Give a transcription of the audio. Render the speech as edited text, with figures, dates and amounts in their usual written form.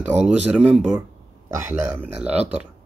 Always remember، أحلى من العطر.